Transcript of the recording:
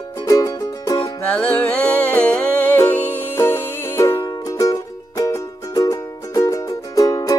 Valerie.